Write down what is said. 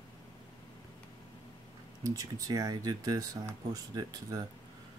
As you can see, I did this and I posted it to the